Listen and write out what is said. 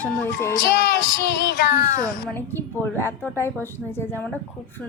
পছন্দ হয়েছে এই জামাটা ভীষণ, মানে কি বলবো, এতটাই পছন্দ হয়েছে জামাটা, খুব সুন্দর।